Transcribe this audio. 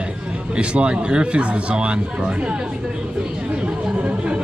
It's like the earth is designed, bro.